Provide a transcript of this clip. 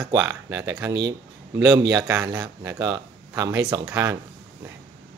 กกว่านะแต่ข้างนี้เริ่มมีอาการแล้วนะก็ทำให้สองข้างนะ